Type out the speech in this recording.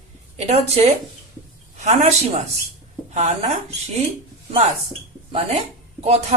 এটা হচ্ছে হানাশিমাস, হানাশিমাস মানে কথা।